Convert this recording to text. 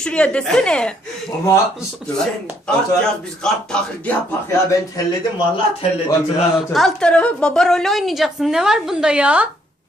Şuraya desene. Baba. Sen kart yaz, biz kart taklidi yapak ya. Ben terledim vallahi terledim ya. Otur lan otur. Alt tarafı baba rolü oynayacaksın. Ne var bunda ya?